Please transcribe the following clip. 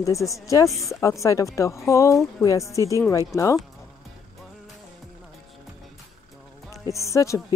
This is just outside of the hall we are sitting right now. It's such a